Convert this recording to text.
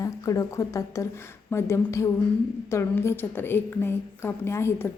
कडक होतात, तर मध्यम ठेवून तळून घ्यायच्या. तर एक ना एक कापणी आहे तर.